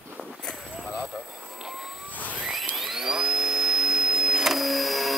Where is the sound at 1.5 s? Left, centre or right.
Centre.